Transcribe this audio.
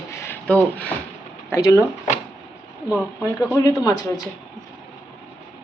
তো তাই জন্য অনেক রকমেরই তো মাছ রয়েছে।